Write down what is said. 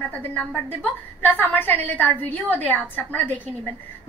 তাদের নাম্বার দেবো, প্লাস আমার চ্যানেলে তার ভিডিও দেওয়া আছে, আপনারা দেখে নেবেন।